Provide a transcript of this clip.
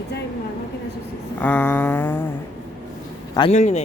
디자인만 확인하실 수 있어요. 아, 안 열리네.